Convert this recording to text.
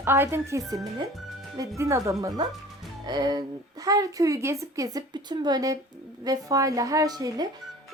Aydın kesiminin ve din adamının her köyü gezip gezip bütün böyle vefayla her şeyle.